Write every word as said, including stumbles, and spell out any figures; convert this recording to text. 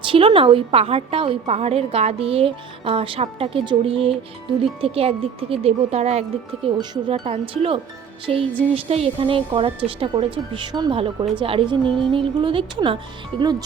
ছিল না ওই পাহাড়টা, ওই পাহাড়ের গা দিয়ে সাপটাকে জড়িয়ে দুদিক থেকে, একদিক থেকে দেবতারা, একদিক থেকে অসুররা টানছিল, সেই জিনিসটাই এখানে করার চেষ্টা করেছে, ভীষণ ভালো করেছে। আর এই যে নীল নীলগুলো দেখছো না, এগুলো।